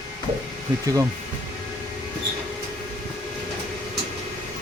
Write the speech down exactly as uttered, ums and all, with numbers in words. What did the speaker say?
그 지금.